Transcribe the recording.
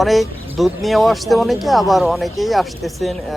অনেক দুধ নিয়েও আসছে অনেকে, আবার অনেকেই আসতেছেন।